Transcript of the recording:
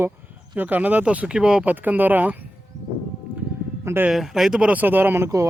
ఈ యొక్క అన్నదాత సుఖీభవ పథకం ద్వారా అంటే రైతు భరోసా ద్వారా మనకు.